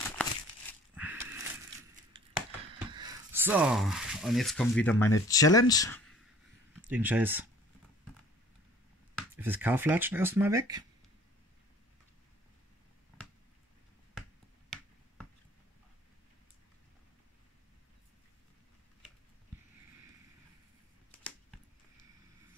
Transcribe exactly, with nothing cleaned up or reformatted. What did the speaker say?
So, und jetzt kommt wieder meine Challenge. Den scheiß F S K-Flatschen erstmal weg.